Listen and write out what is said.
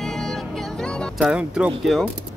자, 형 들어볼게요.